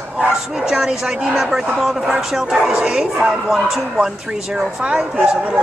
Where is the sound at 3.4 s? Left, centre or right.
Centre.